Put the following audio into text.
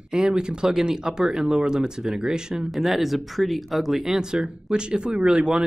And we can plug in the upper and lower limits of integration, and that is a pretty ugly answer, which if we really wanted